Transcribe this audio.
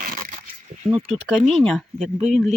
Ну, тут каміння, якби він.